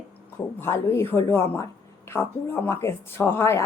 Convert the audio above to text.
খুব ভালোই হলো আমার, ঠাকুর আমাকে সহায়।